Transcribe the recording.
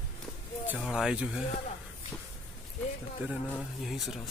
चढ़ाई जो है चलते रहना, यहीं से रास्ता।